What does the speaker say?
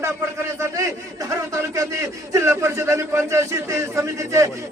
फडकण्यासाठी धारूर तालुक्यातील जिल्हा परिषद आणि पंचायत समितीचे.